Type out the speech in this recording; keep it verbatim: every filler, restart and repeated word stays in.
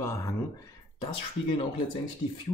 Überhang. Das spiegeln auch letztendlich die